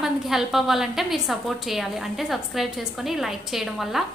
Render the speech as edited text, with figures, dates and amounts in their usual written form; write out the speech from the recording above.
మందికి హెల్ప్ అవ్వాలంటే మీరు సపోర్ట్ చేయాలి, అంటే సబ్స్క్రైబ్ చేసుకొని లైక్ చేయడం వల్ల.